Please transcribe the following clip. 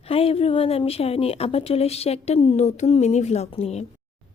Hi everyone, আমি সায়নী, আবার চলে এসেছি একটা নতুন মিনি ভ্লগ নিয়ে।